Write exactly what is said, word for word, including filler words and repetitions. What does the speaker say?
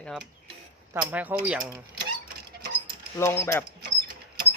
นะครับ ทำให้เขาเหวี่ยง ลงแบบ